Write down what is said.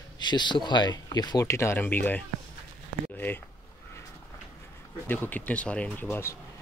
शिसुखा है, ये 14 RMB का है। जो है देखो कितने सारे हैं इनके पास।